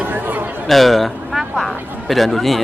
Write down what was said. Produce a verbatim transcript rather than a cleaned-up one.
เออ มากกว่า ไปเดินดูที่นี่